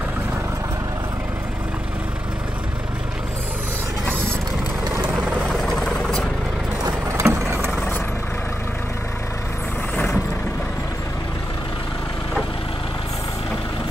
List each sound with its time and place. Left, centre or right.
5.1 s vehicle: centre
5.5 s vehicle: centre
6.9 s vehicle: right